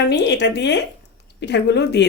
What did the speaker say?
আমি এটা দিয়ে পিঠাগুলো দিয়ে।